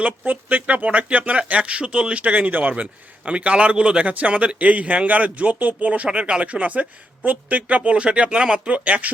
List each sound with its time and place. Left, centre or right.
0.0 s a woman's voice: right